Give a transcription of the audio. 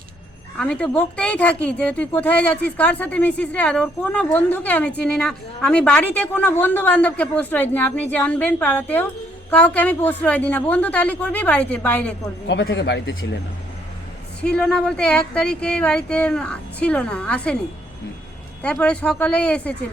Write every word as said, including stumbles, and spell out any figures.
আমি তো বকতেই থাকি যে তুই কোথায় যাচ্ছিস, কার সাথে মিশিস রে। আর ওর কোনো বন্ধুকে আমি চিনি না। আমি বাড়িতে কোনো বন্ধু বান্ধবকে প্রশ্রয় দিই না, আপনি জানবেন পাড়াতেও কাউকে আমি প্রশ্রয় দিই না। বন্ধু তালি করবি বাড়িতে, বাইরে করবি। কবে থেকে বাড়িতে ছিলেন না? ছিল না বলতে এক তারিখে বাড়িতে ছিল না, আসেনি। হুম। তারপরে সকালেই এসেছিল।